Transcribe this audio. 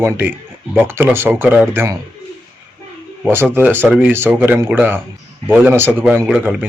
వంటి భక్తుల సౌకర్యార్థం వసతి సర్వీస్ సౌకర్యం కూడా, భోజన సదుపాయం కూడా.